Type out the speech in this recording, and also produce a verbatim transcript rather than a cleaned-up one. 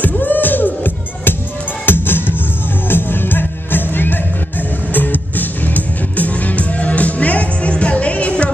Woo! Next is the lady from